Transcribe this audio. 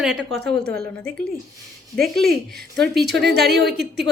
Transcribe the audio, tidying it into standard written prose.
একটা কথা বলতে পারলো না, দেখলি দেখলি তোর পিছনে দাঁড়িয়ে ওই কীর্তি।